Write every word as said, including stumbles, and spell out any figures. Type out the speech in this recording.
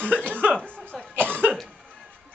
This looks like.